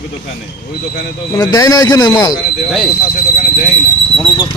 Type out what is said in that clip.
ওই দোকানে তো মানে দেয় না এখানে মাল। দোকানে দেওয়ার কথা, সে দোকানে দেয় না। কোনো বস্তা।